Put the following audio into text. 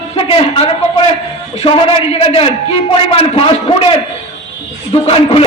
থেকে আরম্ভ করে শহরের জায়গায় যান, কি পরিমাণ ফাস্ট ফুডের দোকান খুলে।